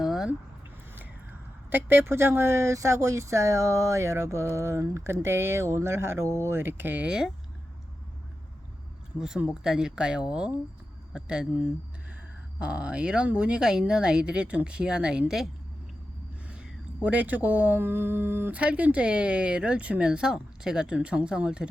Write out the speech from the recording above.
택배 포장을 싸고 있어요, 여러분. 근데 오늘 하루 이렇게 무슨 목단일까요? 어떤 이런 무늬가 있는 아이들이 좀 귀한 아이인데, 올해 조금 살균제를 주면서 제가 좀 정성을